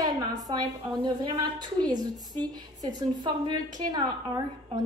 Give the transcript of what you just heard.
Tellement simple, on a vraiment tous les outils. C'est une formule clé dans un. On